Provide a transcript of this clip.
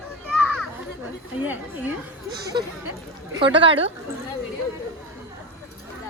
Photo काढू.